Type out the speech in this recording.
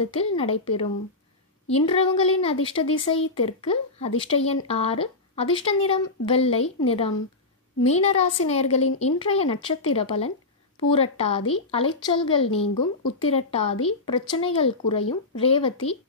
நடைபெறும். இன்று உங்களின் அதிர்ஷ்ட திசை தெற்கு, அதிர்ஷ்ட எண் 6, அதிர்ஷ்ட நிறம் வெள்ளை நிறம். மீனராசி நேயர்களின் இன்றைய நட்சத்திர பலன்: பூரட்டாதி அலைச்சல்கள் நீங்கும், உத்திரட்டாதி பிரச்சனைகள் குறையும், ரேவதி.